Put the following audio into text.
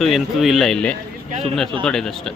ಎಂಥದ್ದು ಇಲ್ಲ ಇಲ್ಲಿ, ಸುಮ್ಮನೆ ಸುತ್ತಾಡಿದಷ್ಟೆ.